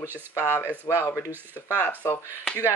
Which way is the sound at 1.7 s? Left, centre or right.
Left.